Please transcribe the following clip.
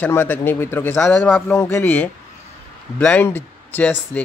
शर्मा तकनीक मित्रों के साथ आज हम आप लोगों के लिए ब्लाइंड चेस।